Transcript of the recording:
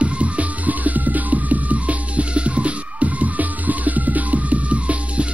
(no speech)